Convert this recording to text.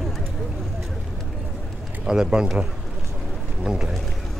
अले बन रहा है।